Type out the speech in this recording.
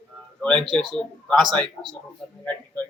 डोळ्यांचे असे त्रास आहेत, अशा लोकांना या ठिकाणी.